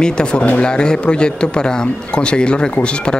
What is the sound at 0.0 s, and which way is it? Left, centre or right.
Speech, centre.